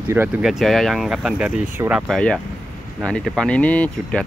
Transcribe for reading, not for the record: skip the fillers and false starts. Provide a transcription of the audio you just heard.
Sudiro Tunggajaya yang angkatan dari Surabaya. Nah, di depan ini sudah